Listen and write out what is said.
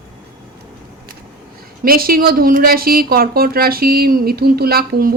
মেষ, সিংহ, ধনুরাশি, কর্কট রাশি, মিথুন, তুলা, কুম্ভ।